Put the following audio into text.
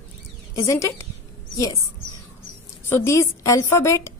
Isn't it? Yes. So these alphabet